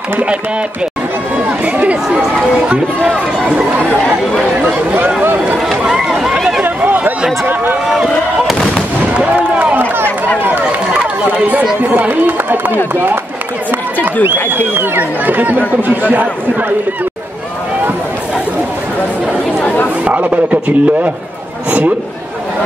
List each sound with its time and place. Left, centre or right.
1.6 s speech: right
3.4 s chatter: right
5.6 s run: centre
6.6 s a sound: right
9.1 s a sound: right
12.1 s speech: right
14.7 s a man's voice: right
20.1 s a man's voice: right